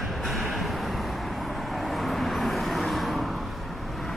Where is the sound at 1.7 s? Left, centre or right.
Centre.